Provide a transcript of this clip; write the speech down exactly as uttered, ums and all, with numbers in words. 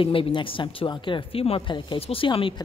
Maybe next time too, I'll get her a few more patty cakes. We'll see how many